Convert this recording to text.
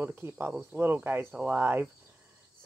To keep all those little guys alive.